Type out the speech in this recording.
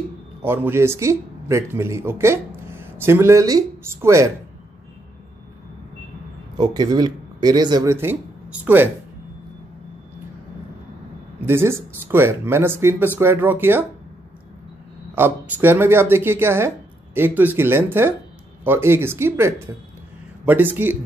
और मुझे इसकी breadth milli. Okay, similarly square. Okay, we will erase everything. Square, this is square. मैंने screen पे स्क्वायर ड्रॉ किया। अब स्क्वायर में भी आप देखिए क्या है, एक तो इसकी लेंथ है और एक इसकी ब्रेड्थ है, बट इसकी